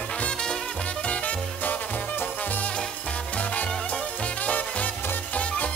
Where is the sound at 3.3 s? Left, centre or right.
Left.